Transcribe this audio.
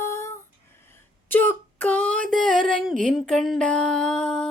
ಚೊಕ್ಕಾದ ರಂಗಿನ್ ಕಂಡ.